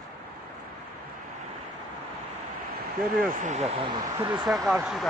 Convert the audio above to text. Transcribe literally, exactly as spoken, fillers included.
Görüyorsunuz efendim. Kilise karşıda.